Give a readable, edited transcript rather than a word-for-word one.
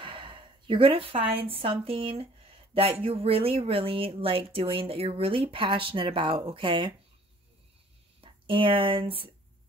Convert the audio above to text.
You're going to find something that you really, really like doing, that you're really passionate about, okay? And